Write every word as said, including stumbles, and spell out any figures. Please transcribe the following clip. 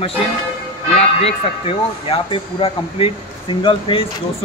Machine ये आप देख सकते हो, यहाँ पे पूरा complete single phase दो सौ।